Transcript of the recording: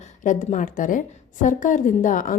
ರದ್ದು ಮಾಡ್ತಾರೆ. ಸರ್ಕಾರದಿಂದ.